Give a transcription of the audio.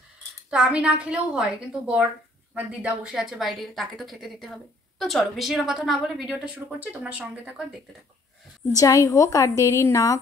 তো আমি না খেলেও হয়, কিন্তু বর বা দিদা বসে আছে বাইরে, তাকে তো খেতে দিতে হবে। তো চলো বেশি কথা না বলে ভিডিওটা শুরু করছি, তোমরা সঙ্গে থাকো আর দেখতে থাকো। যাই হোক, আর দেরি না।